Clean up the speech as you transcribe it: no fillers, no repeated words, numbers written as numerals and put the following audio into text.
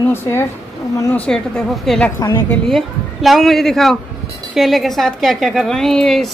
मन्नू सेठ, मन्नू सेठ देखो केला खाने के लिए। लाओ मुझे दिखाओ केले के साथ क्या क्या कर रहे हैं ये।